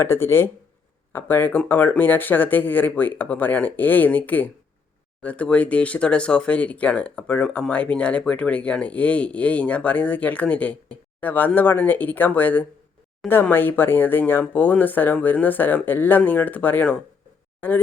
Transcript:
പറ്റത്തില്ലേ? അപ്പോഴേക്കും അവൾ മീനാക്ഷി അകത്തേക്ക് കയറിപ്പോയി. അപ്പം പറയാണ്, ഏയ് നിൽക്ക്. അകത്ത് പോയി ദേഷ്യത്തോടെ സോഫയിൽ ഇരിക്കുകയാണ്. അപ്പോഴും അമ്മായി പിന്നാലെ പോയിട്ട് വിളിക്കുകയാണ്, ഏയ് ഏയ്, ഞാൻ പറയുന്നത് കേൾക്കുന്നില്ലേ? വന്ന പാടന്നെ ഇരിക്കാൻ പോയത്? എന്താ അമ്മായി പറയുന്നത്? ഞാൻ പോകുന്ന സ്ഥലം വരുന്ന സ്ഥലം എല്ലാം നിങ്ങളുടെ അടുത്ത് പറയണോ? ഞാനൊരു